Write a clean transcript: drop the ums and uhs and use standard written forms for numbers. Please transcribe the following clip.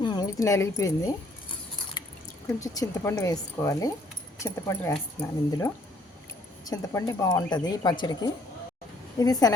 ఇది నలిగిపోయింది. కొంచెం చింతపండు వేసుకోవాలి. చింతపండు వేస్తున్నాను ఇందులో. చింతపండు బాగుంటుంది ఈ పచ్చడికి. ఇది.